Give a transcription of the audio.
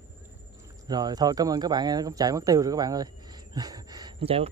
Rồi thôi cảm ơn các bạn, nó cũng chạy mất tiêu rồi các bạn ơi. Nó chạy mất.